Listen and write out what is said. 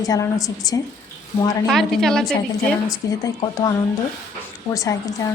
চালানো শিখছে। মহারানী নতুন নতুন সাইকেল চালানো শিখেছে, তাই কত আনন্দ ওর সাইকেল চালানো।